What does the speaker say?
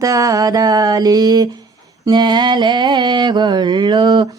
ನೆಲೆಗೊಳ್ಳು.